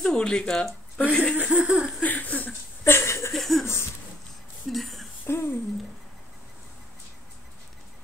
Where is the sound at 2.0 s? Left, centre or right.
Left.